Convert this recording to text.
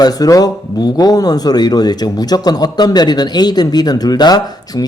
갈수록 무거운 원소로 이루어져 있죠. 무조건 어떤 별이든 A든 B든 둘 다.